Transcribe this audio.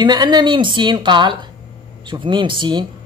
بما أن ميم سين قال، شوف ميم سين.